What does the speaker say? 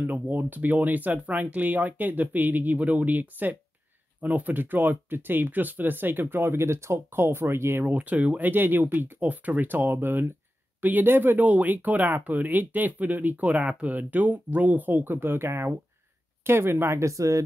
The one, to be honest, and frankly, I get the feeling he would only accept an offer to drive the team just for the sake of driving in the top car for a year or two, and then he'll be off to retirement. But you never know, it could happen. It definitely could happen. Don't rule Hulkenberg out. Kevin Magnussen.